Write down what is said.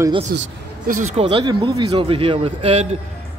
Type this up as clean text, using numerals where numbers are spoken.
This is cool. I did movies over here with Ed.